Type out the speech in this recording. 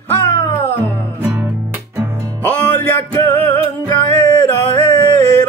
Ah! Olha a canga, era, era.